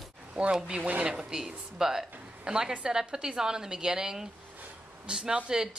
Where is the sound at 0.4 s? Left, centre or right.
Centre.